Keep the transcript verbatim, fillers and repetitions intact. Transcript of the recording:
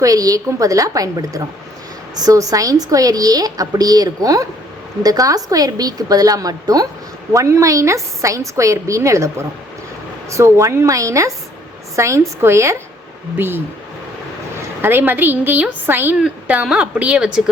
Square ஏக்கும் பதிலாக பயன்படுத்துகிறோம். So sine square ஏ அப்படியே இருக்கும். இந்த காஸ் ஸ்கொயர் பிக்கு பதிலாக மட்டும் one minus sine square பின்னு எழுத போகிறோம். So one minus sine square B. அதே மாதிரி இங்கேயும் சைன் டேர்மை அப்படியே வச்சுக்கிறோம்.